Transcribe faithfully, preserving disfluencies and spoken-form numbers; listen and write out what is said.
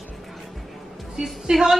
Si, si Holly.